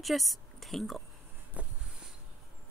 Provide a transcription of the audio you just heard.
Just tangle.